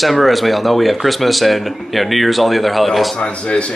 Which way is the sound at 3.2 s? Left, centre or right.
Centre.